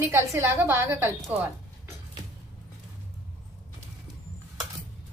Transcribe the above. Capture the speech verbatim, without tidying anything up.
కలిసేలాగా బాగా కలుపుకోవాలి.